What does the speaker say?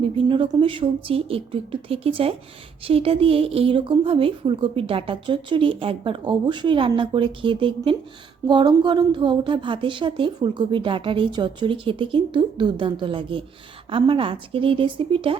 বিভিন্ন রকমের সবজি একটু একটু থেকে যায়, সেইটা দিয়ে এইরকমভাবে ফুলকপির ডাঁটার চচ্চড়ি একবার অবশ্যই রান্না করে খেয়ে দেখবেন। গরম গরম ধোয়া ওঠা ভাতের সাথে ফুলকপির ডাঁটার এই চচ্চড়ি খেতে কিন্তু দুর্দান্ত লাগে। আমার আজকের এই রেসিপিটা।